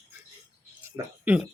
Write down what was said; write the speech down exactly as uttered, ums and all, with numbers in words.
ம்.